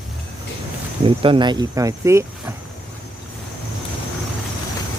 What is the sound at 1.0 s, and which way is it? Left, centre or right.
Speech, right.